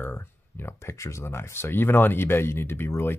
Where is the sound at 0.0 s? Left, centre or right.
Left.